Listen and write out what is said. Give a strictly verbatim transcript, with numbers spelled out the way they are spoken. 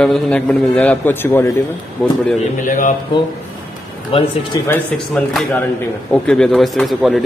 दोस्तों neck band मिल जाएगा आपको अच्छी क्वालिटी में, बहुत बढ़िया भैया। ये मिलेगा आपको one sixty five six month की गारंटी में। ओके भैया, तो इस तरह से क्वालिटी।